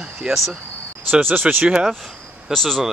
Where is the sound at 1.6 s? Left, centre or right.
Centre.